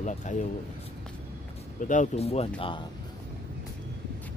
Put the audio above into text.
Bala kayu bedau tumbuh enda.